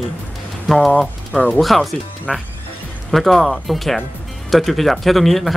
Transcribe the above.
งอหัวเข่าสินะ แล้วก็ตรงแขนจะจุดขยับแค่ตรงนี้นะ